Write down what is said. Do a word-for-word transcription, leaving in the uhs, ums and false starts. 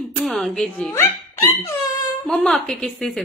हाँ जी मम्मा आपके किस्से से।